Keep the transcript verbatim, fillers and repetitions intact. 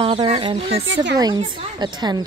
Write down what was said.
Father and his siblings attend.